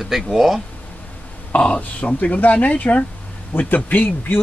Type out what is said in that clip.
The big wall? Something of that nature. With the big, beautiful.